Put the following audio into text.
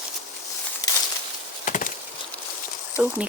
ลูกนี้